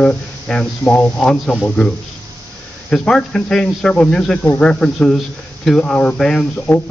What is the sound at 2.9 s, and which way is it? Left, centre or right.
Speech, centre.